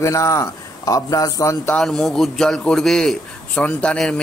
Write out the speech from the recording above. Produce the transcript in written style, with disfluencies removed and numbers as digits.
না। আপনার সন্তান মুখ উজ্জ্বল করবে, সন্তানের।